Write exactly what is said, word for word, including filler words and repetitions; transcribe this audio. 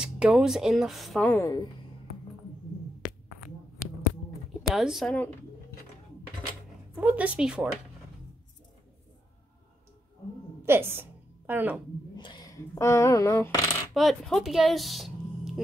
Goes in the phone. It does. I don't. What would this be for? This. I don't know. Uh, I don't know. But hope you guys.